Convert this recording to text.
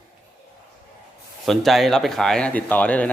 สนใจรับไปขายนะติดต่อได้เลยนะ